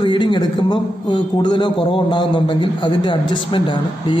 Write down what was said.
Reading എടുക്കുമ്പം കൂടുതലോ കുറവോ ഉണ്ടാകുന്നുണ്ടെങ്കിൽ അതിന്റെ അഡ്ജസ്റ്റ്മെന്റ് ആണ്. ഡി.